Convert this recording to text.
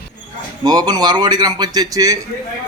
मग आपण वारुळवाडी ग्रामपंचायतचे.